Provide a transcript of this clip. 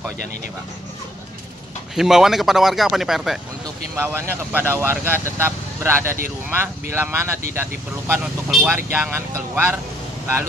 Kojan ini, Pak. Himbauannya kepada warga apa nih Pak RT? Untuk himbauannya kepada warga tetap berada di rumah, bila mana tidak diperlukan untuk keluar, jangan keluar. Lalu